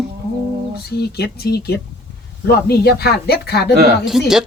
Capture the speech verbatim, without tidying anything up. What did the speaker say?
โอ้สี่เกตสี่เกตรอบนี้อย่าพลาดเด็ดขาดเด้อพี่น้อง เอฟ ซี เจ็ด